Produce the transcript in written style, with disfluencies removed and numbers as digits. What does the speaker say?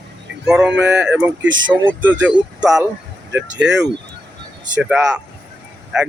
গরমে এবং কি সমুদ্র যে উত্তাল যে ঢেউ, সেটা।